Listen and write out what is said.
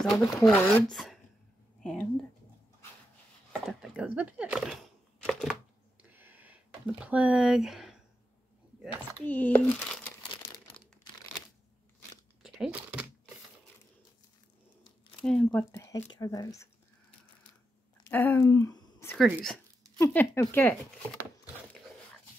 All the cords and stuff that goes with it. The plug, USB. Okay. And what the heck are those? Screws. Okay.